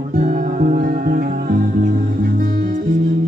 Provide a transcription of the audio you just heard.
(no speech)